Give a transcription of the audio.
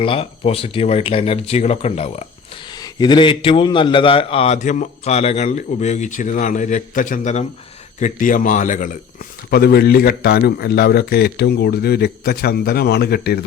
പോസിറ്റീവായിട്ടുള്ള എനർജികളൊക്കെ ഉണ്ടാവുക. ഇതിലേറ്റവും നല്ലതാ ആദ്യം കാലങ്ങളിൽ ഉപയോഗിച്ചിരുന്നതാണ് രക്തചന്ദനം കെട്ടിയ മാലകൾ. അപ്പോൾ അത് വെള്ളി കെട്ടാനും എല്ലാവരൊക്കെ ഏറ്റവും കൂടുതൽ രക്തചന്ദനമാണ് കെട്ടിയിരുന്നത്.